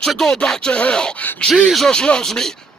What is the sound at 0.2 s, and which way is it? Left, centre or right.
Speech, centre.